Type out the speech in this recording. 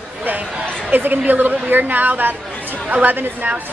thing. Is it going to be a little bit weird now that 11 is now